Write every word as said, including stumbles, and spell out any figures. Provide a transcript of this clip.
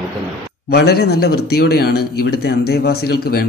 വളരെ നല്ല വൃത്തിയോടെയാണ് ഇവിടുത്തെ അന്തേവാസികൾക്ക് വേണ്ട.